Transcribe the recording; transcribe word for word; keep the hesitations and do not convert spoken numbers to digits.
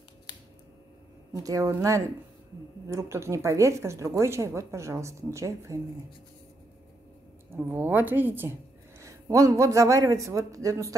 Вот я его на... Вдруг кто-то не поверит, скажет, другой чай. Вот, пожалуйста, Нечаев Family. Вот, видите? Он вот заваривается, вот.